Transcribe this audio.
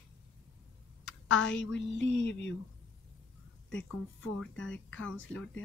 I will leave you the Comforter, the Counselor, the